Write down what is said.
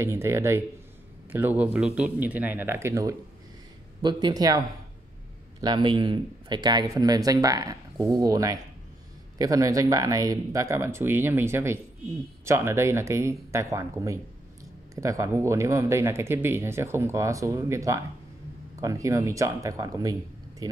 Nhìn thấy ở đây cái logo Bluetooth như thế này là đã kết nối. Bước tiếp theo là mình phải cài cái phần mềm danh bạ của Google này. Cái phần mềm danh bạ này các bạn chú ý nhé, mình sẽ phải chọn ở đây là cái tài khoản của mình. Cái tài khoản Google, nếu mà đây là cái thiết bị nó sẽ không có số điện thoại. Còn khi mà mình chọn tài khoản của mình thì